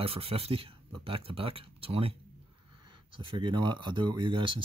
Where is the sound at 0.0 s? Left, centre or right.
Centre.